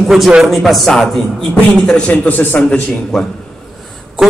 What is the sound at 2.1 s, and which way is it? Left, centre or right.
Speech, left.